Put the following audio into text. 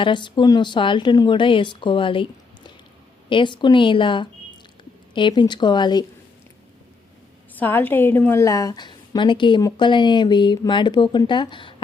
అర స్పూను సాల్ట్ను కూడా వేసుకోవాలి. వేసుకుని ఇలా వేపించుకోవాలి. సాల్ట్ వేయడం వల్ల మనకి ముక్కలు అనేవి మాడిపోకుండా.